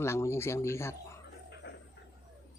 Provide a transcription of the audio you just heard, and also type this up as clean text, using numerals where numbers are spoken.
หลังมันยังเสียงดีคัก.